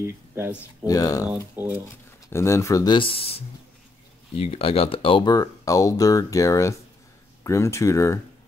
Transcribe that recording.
Best foil, non-foil. And then for this, I got the Elder Gareth, Grim Tutor,